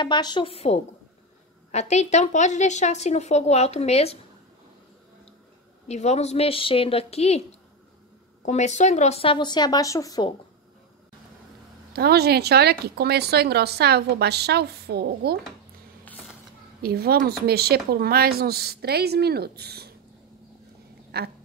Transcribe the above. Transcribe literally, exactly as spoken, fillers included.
Abaixa o fogo. Até então, pode deixar assim no fogo alto mesmo. E vamos mexendo aqui. Começou a engrossar, você abaixa o fogo. Então, gente, olha aqui. Começou a engrossar, eu vou baixar o fogo. E vamos mexer por mais uns três minutos.